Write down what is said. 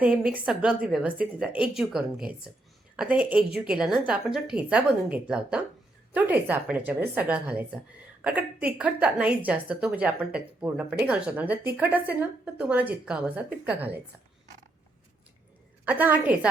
हे मिक्स सगळं अगदी व्यवस्थित एकजीव करून घ्यायचं. आता हे एकजीव केल्यानंतर आपण जो ठेचा बनवून घेतला होता तो ठेचा आपण याच्यामध्ये सगळा घालायचा, कारण का तिखट नाहीच जास्त तो, म्हणजे आपण त्यात पूर्णपणे घालू शकतो. जर तिखट असेल ना तर तुम्हाला जितका हवा असेल तितका घालायचा. आता हा ठेचा.